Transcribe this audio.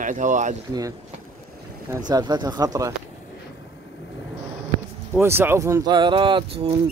عندها واحد اثنين، يعني سالفتها خطرة. وهسه عوفن طائرات.